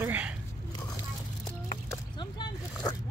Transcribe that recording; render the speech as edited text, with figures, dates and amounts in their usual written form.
Sometimes if there's